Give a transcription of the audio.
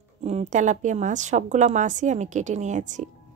Tilapia মাছ, সবগুলো মাছই আমি কেটে নিয়েছি।